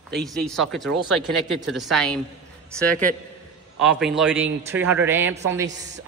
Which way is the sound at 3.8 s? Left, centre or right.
Centre.